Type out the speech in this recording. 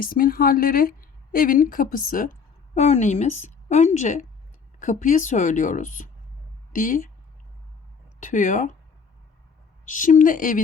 İsmin halleri, evin kapısı. Örneğimiz, önce kapıyı söylüyoruz. Die Tür. Şimdi evin.